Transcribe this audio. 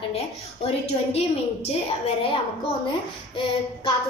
ഒരു 20 മിനിറ്റ് വരെ നമുക്ക് ഒന്ന് കാത്തു.